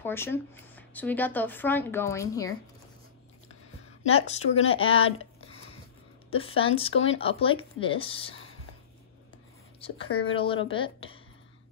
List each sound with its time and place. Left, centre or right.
0.0 s speech: centre
4.1 s speech: centre
6.9 s speech: left
7.2 s speech: centre
9.8 s speech: centre